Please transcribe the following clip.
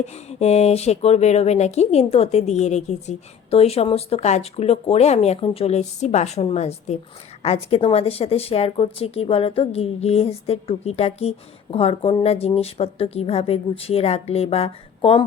শেকড় বেরোবে নাকি, কিন্তু ওতে দিয়ে রেখেছি। তো এই সমস্ত কাজগুলো করে আমি এখন চলে এসেছি বাসন মাজতে। আজকে তোমাদের সাথে শেয়ার করছি কি বলতো, গৃহস্থের টুকিটাকি ঘরকন্না জিনিসপত্র কিভাবে গুছিয়ে রাখলে বা কম।